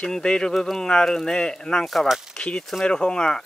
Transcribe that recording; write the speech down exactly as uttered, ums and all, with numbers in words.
死んでいる部分がある根なんかは切り詰める方が。